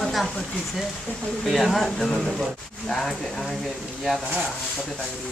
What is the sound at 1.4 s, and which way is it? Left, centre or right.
Speech, centre.